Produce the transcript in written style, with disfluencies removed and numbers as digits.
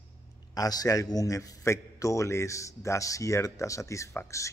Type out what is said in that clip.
hace algún efecto, les da cierta satisfacción.